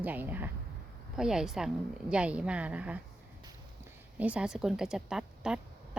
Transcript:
ใหญ่นะคะ พ่อใหญ่สั่งใหญ่มานะคะ นี่สาวสกลก็จะตัดตัด